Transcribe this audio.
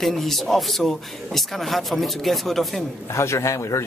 He's off, so it's kind of hard for me to get hold of him. How's your hand? We heard